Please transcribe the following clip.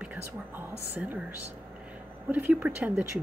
Because we're all sinners. What if you pretend that you